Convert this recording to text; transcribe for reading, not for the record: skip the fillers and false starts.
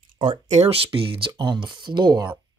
Our airspeeds on the floor.